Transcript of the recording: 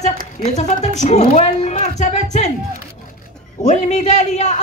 يتفضل مشكور. والمرتبة الثانية والميدالية.